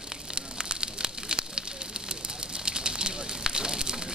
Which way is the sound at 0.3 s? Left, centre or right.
Centre.